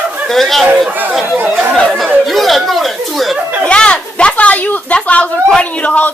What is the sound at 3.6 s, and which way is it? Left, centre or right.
Speech, left.